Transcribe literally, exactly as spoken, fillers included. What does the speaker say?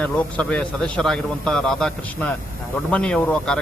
ಲೋಕಸಭೆ ಸದಸ್ಯರಾಗಿರುವಂಥ ರಾಧಾಕೃಷ್ಣ ದೊಡ್ಡಮನಿಯವರು ಆ ಕಾರ್ಯಕ್ರಮ.